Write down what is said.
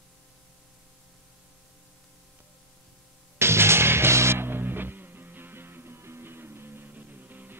(no speech)